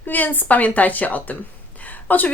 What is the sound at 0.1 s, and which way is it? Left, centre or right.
Speech, left.